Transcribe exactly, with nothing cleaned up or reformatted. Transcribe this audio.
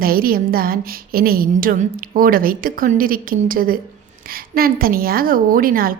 தைரியம்தான் என்னை இன்றும் ஓட வைத்து கொண்டிருக்கின்றது. நான் தனியாக ஓடினால்.